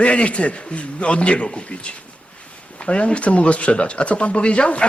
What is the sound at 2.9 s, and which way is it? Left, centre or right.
Speech, left.